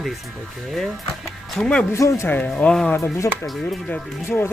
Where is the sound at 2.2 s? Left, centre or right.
Left.